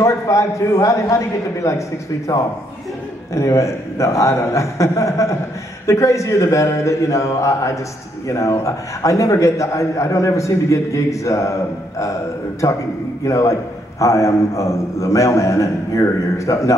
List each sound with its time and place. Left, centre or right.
0.0 s a man's voice: left
12.6 s a man's voice: left